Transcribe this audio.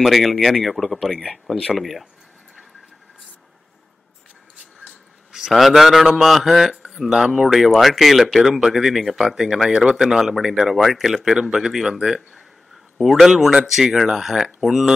வழிமுறைகள்ங்கய்யா நீங்கள் கொடுக்க போறீங்க, கொஞ்சம் சொல்லுங்கய்யா. சாதாரணமாக நம்முடைய வாழ்க்கையில பெரும்பகுதி நீங்க பார்த்தீங்கன்னா 24 மணி நேர வாழ்க்கையில பெரும்பகுதி வந்து உடல் உணர்ச்சிகளாக 1,